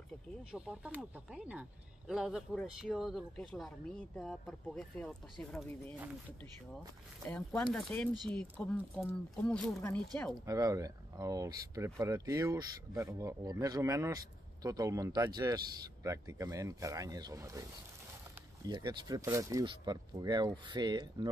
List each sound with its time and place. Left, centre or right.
0.4 s speech: centre
7.2 s speech: centre
10.4 s speech: centre
18.7 s speech: centre